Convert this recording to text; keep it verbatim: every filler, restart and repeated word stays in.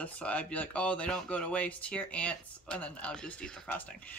So I'd be like, oh, they don't go to waste. Here, ants. And then I'll just eat the frosting.